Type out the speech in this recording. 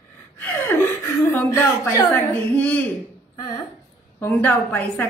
Hong dau paisak ding hi. Ha? Hong dau paisak.